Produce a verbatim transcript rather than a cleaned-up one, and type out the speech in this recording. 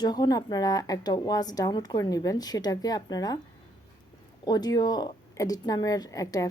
যখন আপনারা একটা ওয়াজ ডাউনলোড করে নেবেন, সেটাকে আপনারা অডিও এডিট নামের একটা।